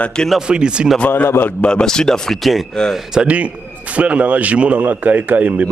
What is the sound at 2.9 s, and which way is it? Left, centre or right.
Speech, centre.